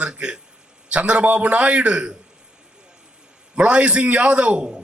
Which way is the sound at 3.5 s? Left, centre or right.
Right.